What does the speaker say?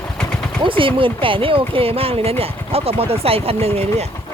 โอ้48,000นี่โอเคมากเลยนะเนี่ยเท่ากับมอเตอร์ไซค์คันหนึ่งเลยนะเนี่ย